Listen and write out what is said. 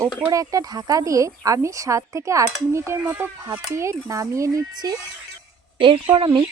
ওপরে একটা ঢাকা দিয়ে আমি 7 থেকে 8 মিনিটের মতো ভাপিয়ে নামিয়ে নিচ্ছি। এরপর আমি